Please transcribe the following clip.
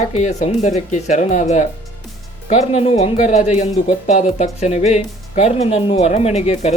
ಆಕೆಯ ಸೌಂದರ್ಯಕ್ಕೆ ಶರಣಾದ. ಕರ್ಣನು ಅಂಗರಾಜ ಎಂದು ಗೊತ್ತಾದ ತಕ್ಷಣವೇ ಕರ್ಣನನ್ನು ಅರಮನೆಗೆ.